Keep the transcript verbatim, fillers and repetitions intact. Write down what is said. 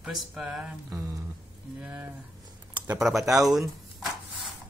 Bus, Bang. Hmm. Iya. Udah berapa tahun?